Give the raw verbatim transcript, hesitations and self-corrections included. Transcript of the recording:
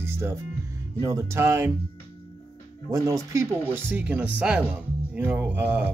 Stuff. You know, the time when those people were seeking asylum, you know, uh,